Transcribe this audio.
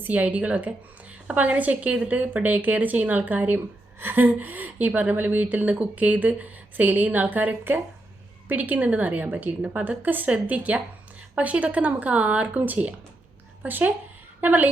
CIDകളൊക്കെ. അപ്പോൾ അങ്ങനെ ചെക്ക് ചെയ്തിട്ട് ഇപ്പോൾ ഡേ കെയർ ചെയ്യുന്ന ആൾക്കാരും ഈ പറഞ്ഞ പോലെ വീട്ടിൽ നിന്ന് കുക്ക് ചെയ്ത് സെയിൽ ചെയ്യുന്ന ആൾക്കാരൊക്കെ പിടിക്കുന്നുണ്ടെന്ന് അറിയാൻ പറ്റിയിട്ടുണ്ട്. അപ്പോൾ അതൊക്കെ ശ്രദ്ധിക്കുക. പക്ഷേ ഇതൊക്കെ നമുക്ക് ആർക്കും ചെയ്യാം. പക്ഷേ ഞാൻ പറഞ്ഞില്ലേ,